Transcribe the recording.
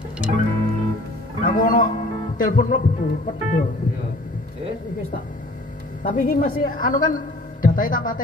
Aku ono telepon mlebu pedho. Iya. Iki wis tak. Tapi iki masih anu kan datanya tak pateni.